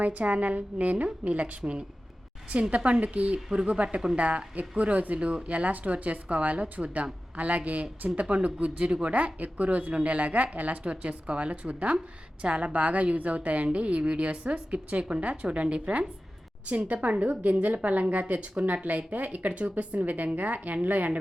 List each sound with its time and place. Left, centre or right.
0.0 s speech: right